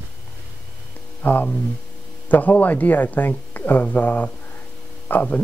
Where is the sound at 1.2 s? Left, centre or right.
Left.